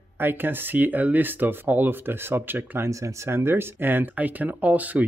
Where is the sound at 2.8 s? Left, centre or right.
Right.